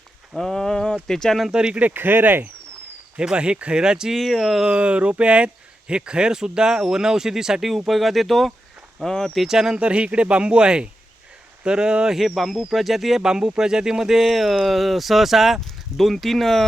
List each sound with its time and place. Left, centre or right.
0.3 s speech: centre
1.5 s speech: centre
1.8 s speech: right
3.2 s speech: right
4.2 s speech: centre
4.6 s speech: right; by 9.4 s centre
9.4 s speech: centre
9.7 s speech: right
12.1 s speech: centre